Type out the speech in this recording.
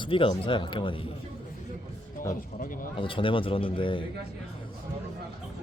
수비가 넘사야 박경환이. 잘하긴 하네. 나도 전에만 들었는데.